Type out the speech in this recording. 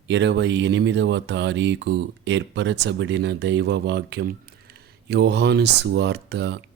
28వ తారీఖు ఏర్పరచబడిన దైవవాక్యం యోహాను సువార్త.